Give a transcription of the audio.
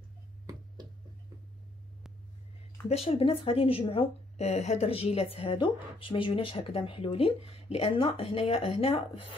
باش البنات غادي نجمعوا هاد الرجيلات هادو باش ما يجوناش هكذا محلولين، لأن هنا.